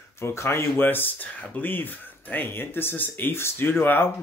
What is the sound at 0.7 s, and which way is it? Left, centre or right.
Speech, left.